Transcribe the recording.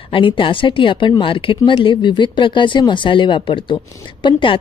आणि त्यासाठी आपण मार्केटमधले विविध प्रकारचे मसाले वापरतो, पण त्यात.